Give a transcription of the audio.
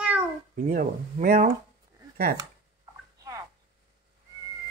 Bunyi apa? Meow. Cat.